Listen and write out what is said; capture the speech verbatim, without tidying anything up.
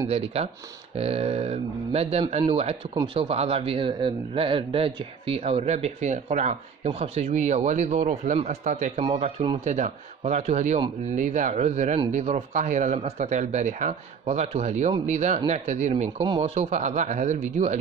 ذلك. ما دام أنه وعدتكم سوف أضع الراجح في أو الرابح في القرعة يوم خمسة جويلية، ولظروف لم أستطع كما وضعت في المنتدى وضعتها اليوم، لذا عذرا لظروف قاهرة لم أستطع البارحة وضعتها اليوم، لذا نعتذر منكم وسوف أضع هذا الفيديو.